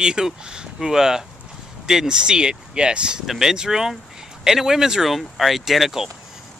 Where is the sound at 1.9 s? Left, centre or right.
Centre.